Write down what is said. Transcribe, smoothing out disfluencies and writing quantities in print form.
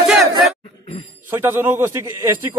Soita jonogosti ST.